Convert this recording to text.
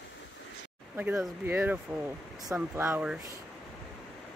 Look at those beautiful sunflowers.